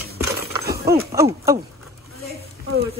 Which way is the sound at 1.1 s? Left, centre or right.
Centre.